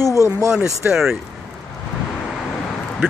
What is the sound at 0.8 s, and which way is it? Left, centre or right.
Speech, right.